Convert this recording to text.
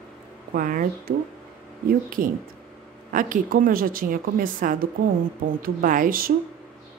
Quarto e o quinto. Aqui, como eu já tinha começado com um ponto baixo,